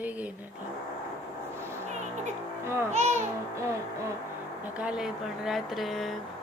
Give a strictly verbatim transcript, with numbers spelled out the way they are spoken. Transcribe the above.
થઈ ગઈ ને એટલે. હા હા હા. કાલે પણ રાત્રે.